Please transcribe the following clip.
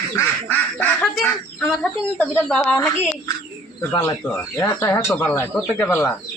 তোমার হাতিন, আমার হাতিন তো বিরাট বাবা নাকি? বালাই তো, হ্যাঁ হ্যাঁ, তো বালাই তোর থেকে বালা।